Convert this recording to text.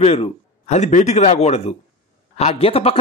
వేరు, అది బయటికి రాకూడదు. ఆ గీత పక్కన.